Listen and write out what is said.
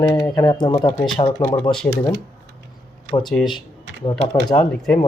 এখানে আপনার মতো আপনি স্মারক নম্বর বসিয়ে দেবেন, 25 ডট আপনার যা লিখতে।